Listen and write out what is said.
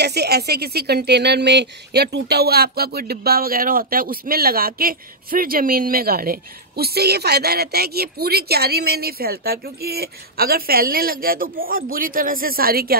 जैसे ऐसे किसी कंटेनर में या टूटा हुआ आपका कोई डिब्बा वगैरह होता है उसमें लगा के फिर जमीन में गाड़ें। उससे ये फायदा रहता है कि ये पूरी क्यारी में नहीं फैलता, क्योंकि अगर फैलने लग जाए तो बहुत बुरी तरह से सारी क्यारी।